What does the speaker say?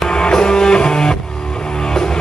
(no speech)